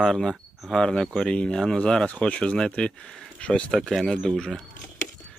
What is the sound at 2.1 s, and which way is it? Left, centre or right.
Speech, left.